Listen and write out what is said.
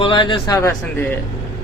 Kolaylığı sağlasın diye.